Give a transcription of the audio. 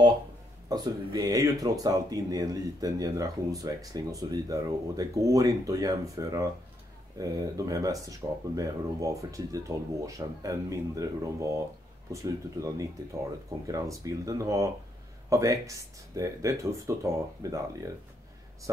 Alltså vi är ju trots allt inne i en liten generationsväxling och så vidare, och det går inte att jämföra de här mästerskapen med hur de var för 10-12 år sedan, än mindre hur de var på slutet av 90-talet. Konkurrensbilden har växt. Det är tufft att ta medaljer. Så.